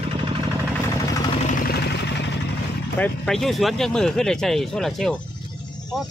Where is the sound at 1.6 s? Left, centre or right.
Left.